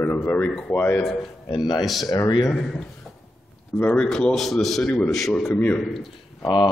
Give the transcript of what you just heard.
In a very quiet and nice area, very close to the city with a short commute.